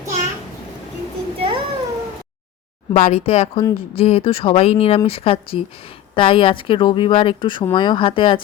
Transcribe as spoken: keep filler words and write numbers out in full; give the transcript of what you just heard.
বাড়িতে এখন যেহেতু সবাই নিরামিষ খাচ্ছি, তাই আজকে রবিবার একটু সময়ও হাতে আছে।